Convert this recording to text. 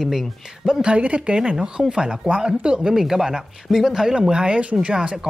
Thì mình vẫn thấy cái thiết kế này nó không phải là quá ấn tượng với mình các bạn ạ. Mình vẫn thấy là 12S Ultra sẽ có.